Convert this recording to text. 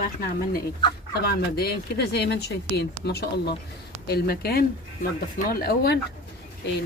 إحنا عملنا إيه. طبعا مبدئيا كده زي ما أنتم شايفين ما شاء الله المكان نظفناه الأول.